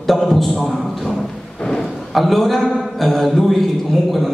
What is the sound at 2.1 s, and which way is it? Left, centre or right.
A man's voice, centre.